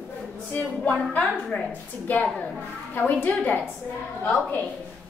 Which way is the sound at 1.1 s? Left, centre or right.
Left.